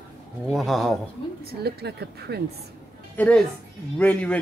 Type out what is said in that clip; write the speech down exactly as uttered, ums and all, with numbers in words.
Wow. To look like a prince. It is really, really.